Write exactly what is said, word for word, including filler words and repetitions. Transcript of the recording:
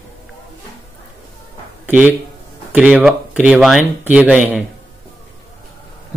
के क्रियान्वयन किए गए हैं।